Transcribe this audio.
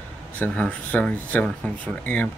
700 700 amp.